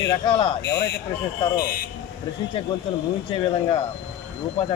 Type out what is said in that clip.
రకాల ఎవరైతే ప్రశ్నిస్తారో ప్రశ్నించే గొంతును మూయించే విధంగా ఊపా.